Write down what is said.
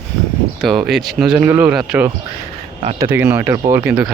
তো এই নৌযানগুলো রাত্র 8টা থেকে 9টার পর কিন্তু।